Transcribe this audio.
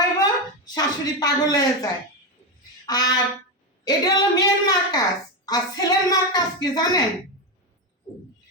শাশুড়ি পাগল হয়ে যায়। আর এটা হলো মেয়ের মার কাজ। আর ছেলের মার কাজ কি জানেন?